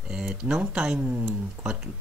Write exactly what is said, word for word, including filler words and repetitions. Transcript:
É, não tá em quatro.